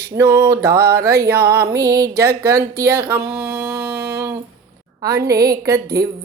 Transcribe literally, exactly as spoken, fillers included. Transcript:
विष्णो धारयामि जगन्त्यहम्. अनेकदिव्य.